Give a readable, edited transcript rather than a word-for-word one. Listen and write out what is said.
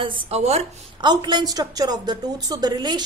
As our outline structure of the tooth. So the relation